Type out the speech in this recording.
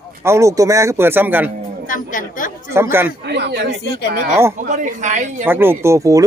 เอาลูกตัวแม่คือเปิดซ้ำกัน ซ้ำกันเด้อ ซ้ำกัน สูสีกันเด้อ เอา มักลูกตัวผู้